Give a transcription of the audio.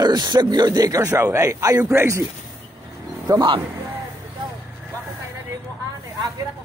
Suck your dick or so. Hey, are you crazy? Come on.